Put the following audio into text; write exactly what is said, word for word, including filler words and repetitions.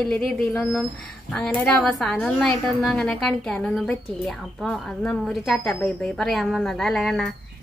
വലിയ രീതിയിലൊന്നും അങ്ങനെ ഒരു അവസാനം ഒന്നായിട്ടൊന്നും അങ്ങനെ കാണിക്കാനൊന്നും പറ്റിയില്ല. അപ്പോൾ അത് നമ്മൊരു ടാറ്റ ബൈ ബൈ പറയാൻ വന്നതല്ല കണ്ണാ.